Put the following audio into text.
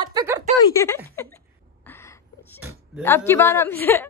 पे करते हो ये। अब की बार हमसे।